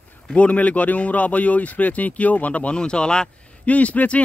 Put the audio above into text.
गोडमेल गऱ्यौँ र अब यो स्प्रे चाहिँ के हो भनेर भन्नुहुन्छ होला। यो स्प्रे चाहिँ।